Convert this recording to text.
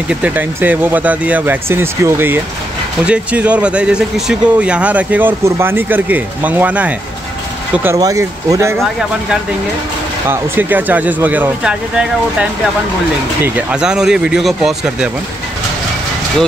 कितने टाइम से है वो बता दिया, वैक्सीन इसकी हो गई है। मुझे एक चीज़ और बताइए, जैसे किसी को यहाँ रखेगा और कुर्बानी करके मंगवाना है तो करवा के हो जाएगा? करवा के अपन कर देंगे। हाँ, उसके क्या चार्जेस वगैरह हो? चार्जेस आएगा वो टाइम पे अपन बोल देंगे। ठीक है, अजान हो रही है, वीडियो को पॉज करते हैं अपन। तो।